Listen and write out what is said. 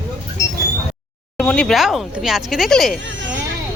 মনি brown, তুমি আজকে দেখলে?